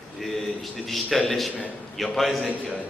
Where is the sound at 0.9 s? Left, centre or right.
Centre.